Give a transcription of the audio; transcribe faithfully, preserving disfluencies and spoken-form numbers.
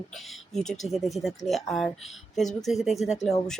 YouTube থেকে দেখে থাকলে, আর ফেসবুক থেকে দেখে থাকলে অবশ্যই।